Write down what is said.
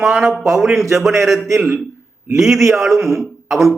பவுலின் ஜெப நேரத்தில் லீதியாளும் அவன்